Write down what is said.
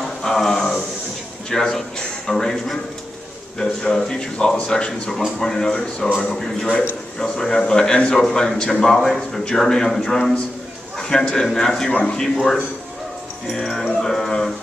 Jazz arrangement that features all the sections at one point or another, so I hope you enjoy it. We also have Enzo playing timbales, we have Jeremy on the drums, Kenta and Matthew on keyboards, and